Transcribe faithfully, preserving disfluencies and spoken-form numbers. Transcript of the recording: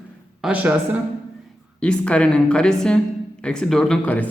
Aşağısı x karenin karesi eksi dördün karesi.